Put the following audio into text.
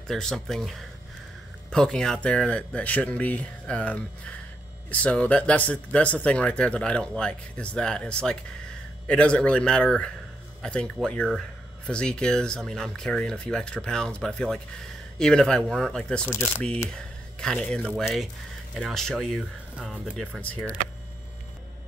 There's something poking out there that shouldn't be. So that's the thing right there that I don't like, is that it's like it doesn't really matter, I think, what your physique is. I mean, I'm carrying a few extra pounds, but I feel like even if I weren't, like, this would just be kind of in the way. And I'll show you the difference here.